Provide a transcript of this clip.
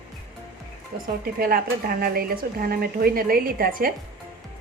તો સૌથી પહેલાં આપણે ધાણા લઈ લઈશું. ધાણા મેં ધોઈને લઈ લીધા છે.